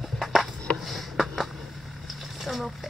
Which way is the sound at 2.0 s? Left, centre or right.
Centre.